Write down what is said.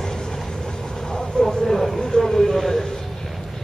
カートすれば優勝という状態です。